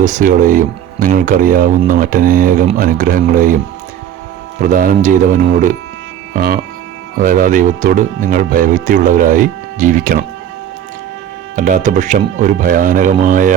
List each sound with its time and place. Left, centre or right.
0.0 s speech: right
4.6 s speech: right
6.3 s music: right
7.2 s speech: right
11.5 s speech: right